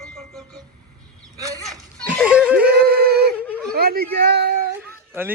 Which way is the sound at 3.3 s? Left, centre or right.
Centre.